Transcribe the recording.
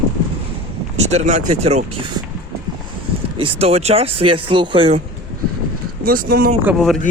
14 років. І з того часу я слухаю в основному.